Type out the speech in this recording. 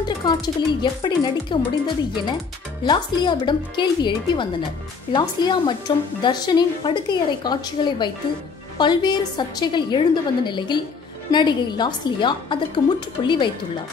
காட்சிகளில் எப்படி நடிக்க முடிந்தது என லாஸ்லியாவிடம் கேள்வி எழுப்பி வந்தனர். லாஸ்லியா மற்றும் தர்ஷனின் படுக்கையறை காட்சிகளை வைத்து பல்வேறு சர்ச்சைகள் எழுந்து வந்த நிலையில் நடிகை லாஸ்லியா அதற்கு முற்றுப்புள்ளி வைத்துள்ளார்.